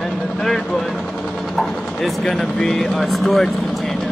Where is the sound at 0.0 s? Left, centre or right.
Centre.